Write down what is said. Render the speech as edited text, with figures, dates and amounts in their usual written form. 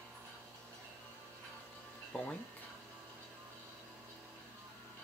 Boink.